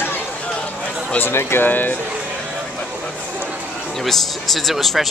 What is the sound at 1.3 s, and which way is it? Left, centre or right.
Speech, left.